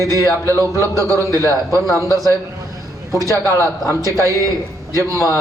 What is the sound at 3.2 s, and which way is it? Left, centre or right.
Speech, right.